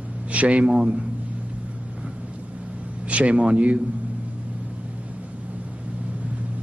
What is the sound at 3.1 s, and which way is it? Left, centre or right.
Speech, right.